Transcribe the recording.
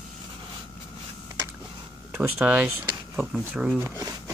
Twist ties, poke them through.